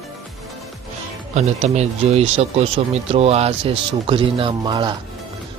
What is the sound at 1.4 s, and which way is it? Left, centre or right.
Speech, right.